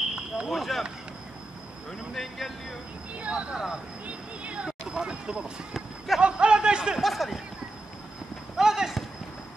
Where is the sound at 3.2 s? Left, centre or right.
Right.